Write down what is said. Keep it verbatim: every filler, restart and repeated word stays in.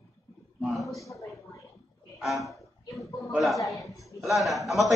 Mga, Kumusta ba yung mga yan? Ah, Yung po mga wala. Giants. Wala na. Namatay.